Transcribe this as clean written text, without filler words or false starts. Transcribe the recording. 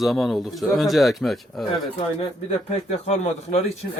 Zaman oldukça. Zaten- Önce ekmek. Evet. Evet, aynen. Bir de pek de kalmadıkları için.